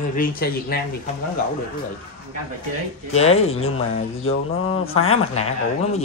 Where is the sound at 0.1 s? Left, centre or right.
Left.